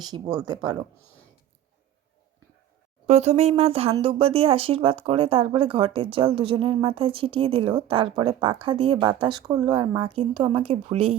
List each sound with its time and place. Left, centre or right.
0.0 s speech: centre
3.1 s speech: right